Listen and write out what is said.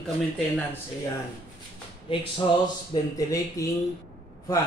Maintenance, ayan. Exhaust ventilating fan.